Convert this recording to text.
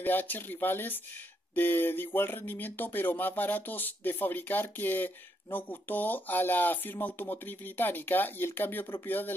rivales de igual rendimiento pero más baratos de fabricar que no gustó a la firma automotriz británica, y el cambio de propiedad de